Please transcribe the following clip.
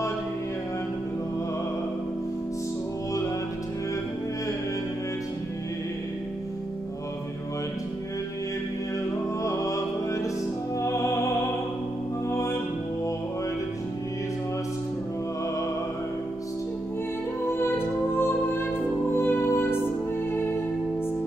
Body and blood, soul and divinity, of your dearly beloved Son, our Lord Jesus Christ. In atonement for our sins.